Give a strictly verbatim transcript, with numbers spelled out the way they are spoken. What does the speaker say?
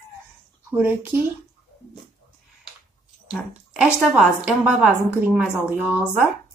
Por aqui. Pronto. Esta base é uma base um bocadinho mais oleosa.